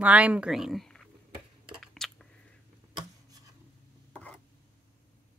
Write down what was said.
Lime green.